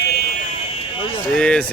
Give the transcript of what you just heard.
Sí.